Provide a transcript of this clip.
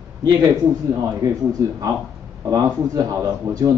你也可以复制哈，也可以复制。好，我把它复制好了，我就。